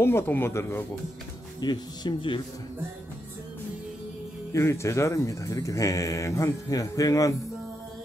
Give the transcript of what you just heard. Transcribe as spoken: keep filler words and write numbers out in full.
도마 도마 들어가고 이게 심지어 이렇게 이렇게 제자리입니다. 이렇게 횡한 횡한.